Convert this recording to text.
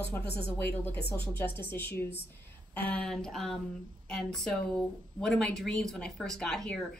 Muertos as a way to look at social justice issues. And so one of my dreams when I first got here